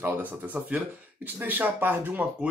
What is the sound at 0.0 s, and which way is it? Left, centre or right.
Speech, right.